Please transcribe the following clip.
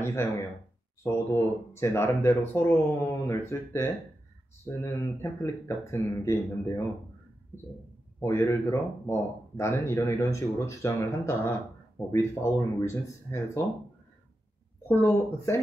사용해요. 저도 제 나름대로 서론을 쓸 때 쓰는 template 같은 게 있는데요. 이제 뭐 예를 들어 뭐 나는 이런 이런 식으로 주장을 한다. 뭐 with following reasons 해서 콜론.